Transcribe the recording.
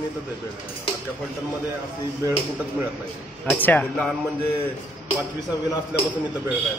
इथंच आहे भेळ खायला. अख्ख्या फलटणमध्ये अशी भेळ कुठंच मिळत नाही. मी लहान म्हणजे पाचवी सहावीला असल्यापासून इथं भेळ खायला.